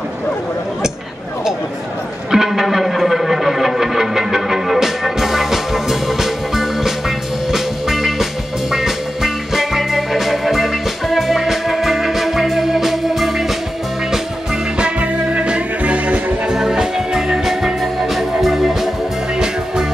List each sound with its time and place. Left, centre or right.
2.3 s music: centre
14.8 s music: right
16.4 s music: centre